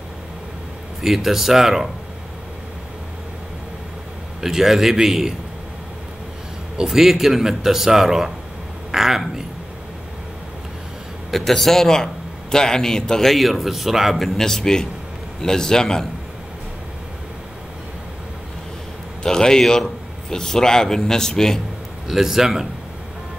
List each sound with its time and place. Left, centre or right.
1.0 s a man's voice: centre
4.4 s a man's voice: centre
6.8 s a man's voice: centre
11.2 s a man's voice: centre
13.3 s a man's voice: centre
14.2 s a man's voice: centre
19.2 s a man's voice: centre
22.0 s a man's voice: centre